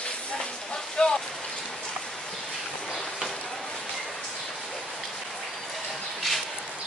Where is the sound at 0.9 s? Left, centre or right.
Centre.